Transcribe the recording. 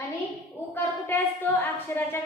आणि उकार कुठे असतो? अक्षराच्या.